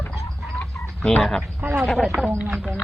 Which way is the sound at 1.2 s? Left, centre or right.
Centre.